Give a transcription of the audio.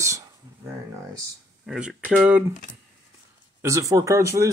Very nice. There's your code. Is it 4 cards for these?